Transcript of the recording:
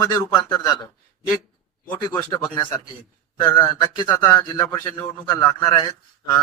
मध्ये रूपांतर झालं. एक मोठी गोष्ट बघण्यासारखी आहे. तर नक्कीच आता जिल्हा परिषद निवडणुका लागणार आहेत.